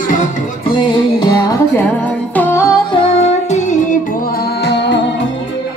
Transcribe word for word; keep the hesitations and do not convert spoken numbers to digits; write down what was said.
为了生活的希望。